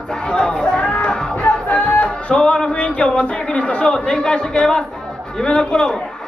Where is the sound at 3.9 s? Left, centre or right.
Centre.